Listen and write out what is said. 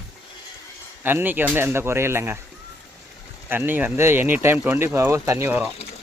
தண்ணிக்கு வந்து எந்த குறையும் இல்லைங்க. தண்ணி வந்து any time 24 hours தண்ணி வரும்.